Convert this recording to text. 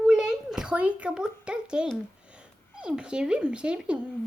Toika borta gäng. Imse vimse.